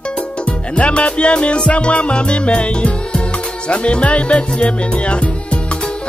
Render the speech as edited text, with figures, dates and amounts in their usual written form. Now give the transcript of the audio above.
Ɛnɛ mabie me nsɛm ama me mma yi, sɛ me mma yi bɛtie me nea.